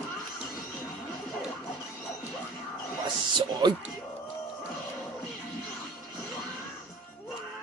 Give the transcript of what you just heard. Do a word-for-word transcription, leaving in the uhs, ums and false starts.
わっしょい。